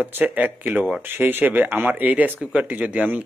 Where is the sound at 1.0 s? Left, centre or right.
Right.